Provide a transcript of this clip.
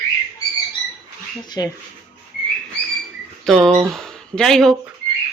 ঠিক আছে, তো যাই হোক।